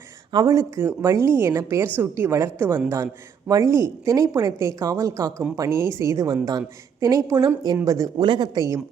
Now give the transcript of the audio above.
அவளுக்கு வள்ளி என பெயர் சூட்டி வளர்த்து வந்தான். வள்ளி தினைப்புனத்தை காவல் காக்கும் பணியை செய்து வந்தான். தினைப்புனம் என்பது உலகத்தையும்.